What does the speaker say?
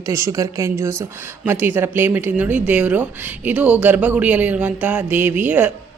Sugar cane juice ಮತ್ತು ಈ ಥರ ಪ್ಲೇ ಮೆಟೀರಿಯಲ್ ನೋಡಿ ದೇವರು. ಇದು ಗರ್ಭಗುಡಿಯಲ್ಲಿರುವಂತಹ ದೇವಿ.